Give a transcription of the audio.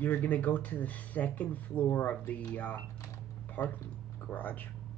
You're gonna go to the second floor of the parking garage.